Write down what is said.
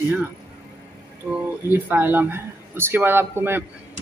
हाँ, तो ये फाइलम है। उसके बाद आपको मैं